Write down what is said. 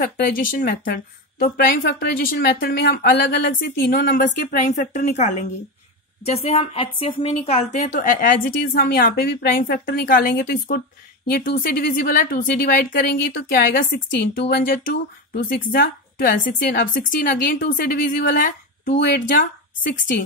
Factorisation method. तो prime factorisation method में हम अलग अलग से तीनों नंबर्स के प्राइम फैक्टर निकालेंगे। जैसे हम HCF में निकालते हैं तो as it is हम यहाँ पे भी प्राइम फैक्टर निकालेंगे। तो इसको ये 2 से डिविजिबल है, 2 से डिवाइड करेंगे तो क्या आएगा 16, 2 1 जा 2, 2 6 जा 12, 16। अब 16 अगेन 2 से डिविजिबल है, 2 8 जा 16।